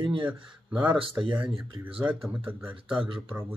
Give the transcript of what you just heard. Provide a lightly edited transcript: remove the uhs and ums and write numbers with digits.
На расстояние, привязать там и так далее. Также проводим.